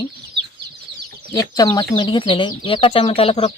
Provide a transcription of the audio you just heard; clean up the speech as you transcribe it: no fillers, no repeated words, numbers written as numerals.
1 चम्मच मीठ घेतलेले. एका चमचाला थोडं.